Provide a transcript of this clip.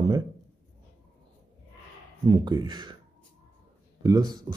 है मुकेश, प्लस।